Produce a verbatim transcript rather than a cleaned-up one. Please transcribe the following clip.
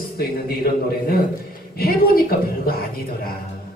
수도 있는데 이런 노래는 해보니까 별거 아니더라.